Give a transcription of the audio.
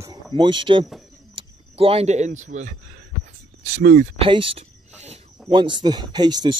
moisture. Grind it into a smooth paste. Once the paste is